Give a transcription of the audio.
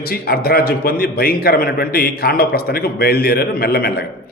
అర్ధరాజ్యం పొంది భయంకరమైనటువంటి ఖాండవ ప్రస్థానికి బయలుదేరారు మెల్లమెల్లగా.